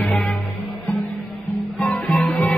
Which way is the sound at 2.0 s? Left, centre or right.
Centre.